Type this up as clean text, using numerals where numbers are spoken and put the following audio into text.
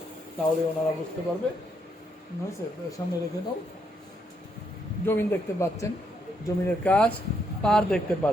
তাহলে ওনারা বুঝতে পারবে। হয়েছে, সামনে রেখে দাও। জমিন দেখতে পাচ্ছেন, জমিনের কাজ, পার দেখতে পাচ্ছেন।